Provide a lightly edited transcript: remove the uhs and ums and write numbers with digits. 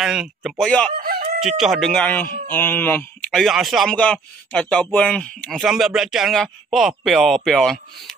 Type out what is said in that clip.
Tempoyak, cicah dengan ayam asam ke ataupun sambal belacan ke. Oh, pio pio.